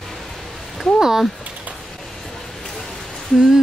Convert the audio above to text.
Cool.